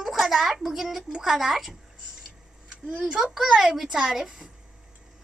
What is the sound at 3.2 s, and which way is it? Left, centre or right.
A child's voice, centre.